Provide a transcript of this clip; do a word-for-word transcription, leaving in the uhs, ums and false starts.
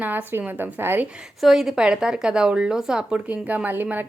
నా శ్రీమంతం శారీ. సో ఇది పెడతారు కదా ఒళ్ళో, సో అప్పటికి ఇంకా మళ్ళీ మనకు.